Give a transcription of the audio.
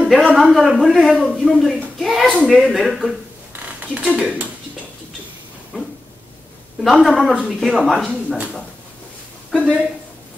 내가 남자를 멀리해도 이놈들이 계속 내 뇌를 집적이에요. 집적, 집적. 응? 남자 만날 수 있는 기회가 많이 생긴다니까. 근데